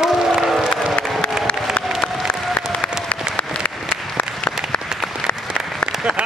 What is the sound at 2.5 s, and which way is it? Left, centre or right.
Applause, left.